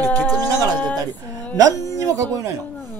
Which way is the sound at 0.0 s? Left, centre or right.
Left.